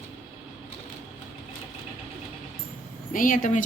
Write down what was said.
અહીંયા તમે.